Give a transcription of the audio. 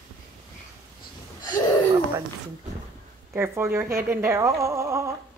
Papansin. Careful your head in there. Oh.